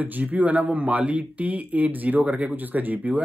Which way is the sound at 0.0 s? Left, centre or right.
Right.